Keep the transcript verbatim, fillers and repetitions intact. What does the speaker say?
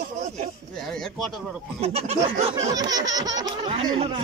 Head क्वार्टरबाट phone.